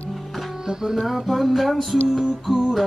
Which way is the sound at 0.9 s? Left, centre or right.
Centre.